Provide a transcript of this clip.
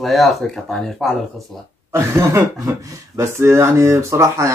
يا أخوي قطعني ارفع له الخصلة. بس يعني بصراحة.